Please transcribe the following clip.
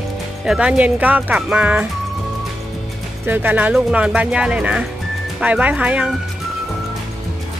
เดี๋ยวตอนเย็นก็กลับมา เจอกันนะลูกนอนบ้านย่าเลยนะ ไปไหว้พระยัง